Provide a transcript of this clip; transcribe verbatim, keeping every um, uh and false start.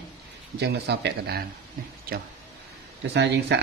អញ្ចឹងនៅសល់ពាក់កណ្ដាលនេះចុះដោយសារយើងសាក់។